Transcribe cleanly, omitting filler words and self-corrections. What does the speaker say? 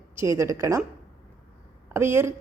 ചെയ്തെടുക്കണം. അപ്പോൾ ഈ ഒരു